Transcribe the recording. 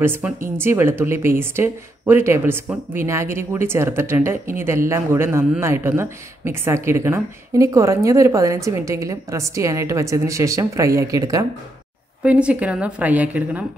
Spoon ഇഞ്ചി വെളുത്തുള്ളി paste, 1 table spoon വിനാഗിരി കൂടി ചേർത്തിട്ടുണ്ട്. ഇനി ഇതെല്ലാം കൂടെ നന്നായിട്ടൊന്ന് മിക്സാക്കി എടുക്കണം. ഇനി കുറഞ്ഞത് ഒരു 15 മിനിറ്റെങ്കിലും റെസ്റ്റ് ചെയ്യാനായിട്ട് വെച്ചതിന് ശേഷം ഫ്രൈ ആക്കി എടുക്കാം. അപ്പോൾ ഇനി ചിക്കനൊന്ന് ഫ്രൈ ആക്കി എടുക്കണം.